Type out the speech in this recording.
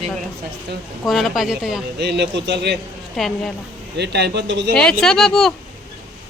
कोणाला पाहिजे तर या. रे नको, चल रे. स्टँड घ्यायला. रे, टाइमपास नको. हे चल बाबू.